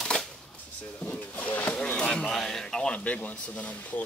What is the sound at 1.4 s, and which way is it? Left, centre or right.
Speech, left.